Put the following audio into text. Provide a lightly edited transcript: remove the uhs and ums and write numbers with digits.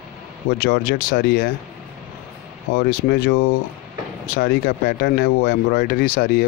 वो जॉर्जेट साड़ी है और इसमें जो साड़ी का पैटर्न है वो एम्ब्रॉयडरी साड़ी है।